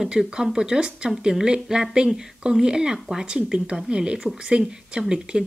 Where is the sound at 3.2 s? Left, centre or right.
Right.